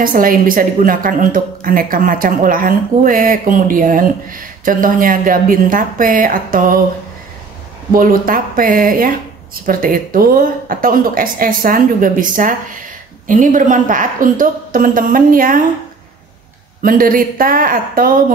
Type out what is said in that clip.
Selain bisa digunakan untuk aneka macam olahan kue, kemudian contohnya gabin tape atau bolu tape ya, seperti itu, atau untuk es-esan juga bisa. Ini bermanfaat untuk teman-teman yang menderita atau